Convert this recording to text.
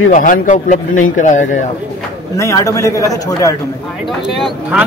वाहन का उपलब्ध नहीं कराया गया आपको? नहीं, ऑटो में लेके गए थे, छोटे ऑटो में।